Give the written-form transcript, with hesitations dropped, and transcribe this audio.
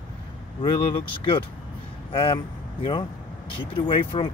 Really looks good. You know, keep it away from